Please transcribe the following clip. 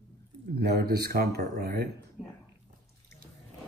No discomfort, right? No.